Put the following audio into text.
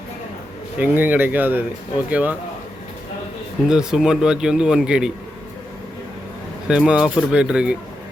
எங்கேயும் கிடைக்காதது. ஓகேவா? இந்த ஸ்மார்ட் வாட்ச் வந்து 1 KD செம ஆஃபர் போயிட்டுருக்கு.